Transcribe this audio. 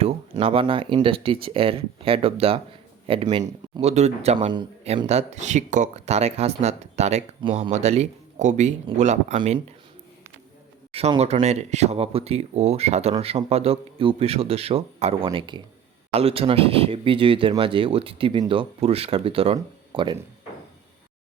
Navana industries এর head of the admin Badruzzaman Emdad, শিক্ষক তারেক হাসনাত তারেক, মোহাম্মদ আলী, কবি গোলাপ আমিন, সংগঠনের সভাপতি ও সাধারণ সম্পাদক, ইউপি সদস্য আরও অনেকে। আলোচনা শেষে বিজয়ীদের মাঝে অতিথিবৃন্দ পুরস্কার বিতরণ করেন।